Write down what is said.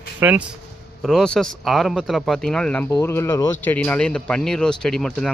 Friends, roses ஆரம்பத்தில் பார்த்தீங்கன்னா நம்ம ஊர்களில் ரோஸ் செடினாலே இந்த பன்னீர் ரோஸ் செடி மட்டும்தான்.